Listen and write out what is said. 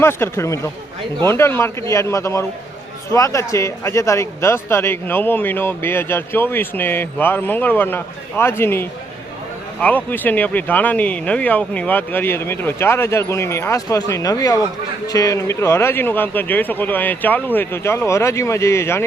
નમસ્કાર ખેડૂત મિત્રો, ગોંડલ માર્કેટ યાર્ડમાં તમારું સ્વાગત છે. આજે તારીખ 10 તારીખ, નવમો મહિનો 2024ને વાર મંગળવારના આજની આવક વિશેની આપણી ધાણાની નવી આવકની વાત કરીએ તો મિત્રો, 4000 ગુણીની આસપાસની નવી આવક છે અને મિત્રો, હરાજીનું કામકાજ જોઈ શકો તો અહીંયા ચાલુ છે. તો ચાલો હરાજીમાં જઈએ, જાણી.